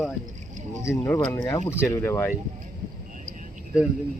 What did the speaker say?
ഇജ്ജ് എന്നോട് പറഞ്ഞു, ഞാൻ പിടിച്ചരൂല വായി.